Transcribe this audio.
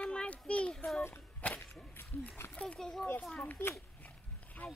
My feet hurt. Because there's all my feet.